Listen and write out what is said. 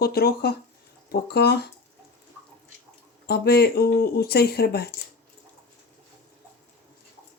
Потрохи, поки, аби у цей хребет.